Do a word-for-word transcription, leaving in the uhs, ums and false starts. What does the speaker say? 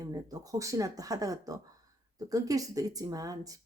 때문에 또 혹시나 또 하다가 또, 또 끊길 수도 있지만.